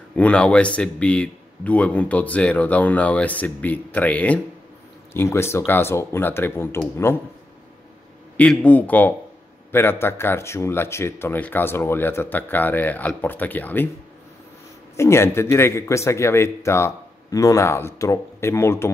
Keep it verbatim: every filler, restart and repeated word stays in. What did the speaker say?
una U S B due punto zero da una U S B tre, in questo caso una tre punto uno, il buco per attaccarci un laccetto nel caso lo vogliate attaccare al portachiavi. E niente, direi che questa chiavetta non ha altro, è molto